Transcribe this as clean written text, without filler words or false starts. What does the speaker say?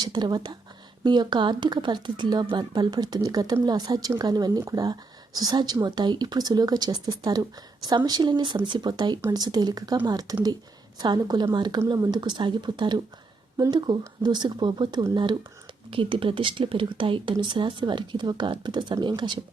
తర్వాత మీ యొక్క ఆర్థిక పరిస్థితుల్లో బలపడుతుంది. గతంలో అసాధ్యం కానివన్నీ కూడా సుసాధ్యమవుతాయి. ఇప్పుడు సులువుగా చేస్తారు. సమస్యలన్నీ సమసిపోతాయి. మనసు తేలికగా మారుతుంది. సానుకూల మార్గంలో ముందుకు సాగిపోతారు. ముందుకు దూసుకుపోబోతూ ఉన్నారు. కీర్తి ప్రతిష్టలు పెరుగుతాయి. ధనుసు రాశి వారికి ఇది ఒక అద్భుత సమయంగా.